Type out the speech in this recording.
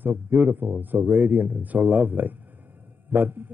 So beautiful and so radiant and so lovely. But